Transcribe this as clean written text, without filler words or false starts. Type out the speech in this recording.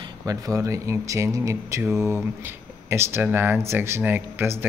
But for changing it to extra large section, I press the